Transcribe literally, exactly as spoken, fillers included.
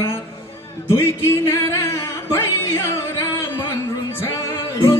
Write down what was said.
दुई किनारा भइयो र मन रुन्छ।